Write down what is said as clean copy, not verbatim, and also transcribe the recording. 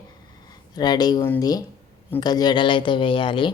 రెడీగా ఉంది. ఇంకా జడలు అయితే వేయాలి.